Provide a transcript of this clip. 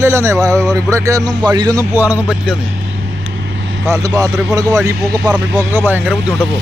ഇല്ലെന്നേ, ഇവിടെയൊക്കെ ഒന്നും വഴിയിലൊന്നും പോകാനൊന്നും പറ്റില്ലെന്നേ. കാലത്ത് ബാത്റൂമിൽ പോലൊക്കെ വഴി പോക്ക് പറമ്പിൽ പോക്കൊക്കെ ഭയങ്കര ബുദ്ധിമുട്ടപ്പോൾ.